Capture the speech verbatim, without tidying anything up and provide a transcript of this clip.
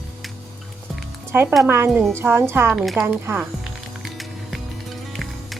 ใช้ประมาณ หนึ่ง ช้อนชาเหมือนกันค่ะ